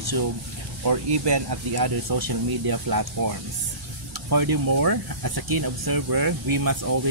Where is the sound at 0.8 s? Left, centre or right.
Right.